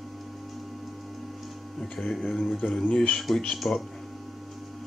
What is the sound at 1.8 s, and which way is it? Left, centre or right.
Speech, centre.